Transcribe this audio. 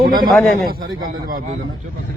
ہاں جی، ہاں جی۔ ساری گل دا جواب دے دینا۔